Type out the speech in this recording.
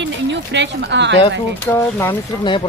New fresh dry fruit का नाम ही सिर्फ नए।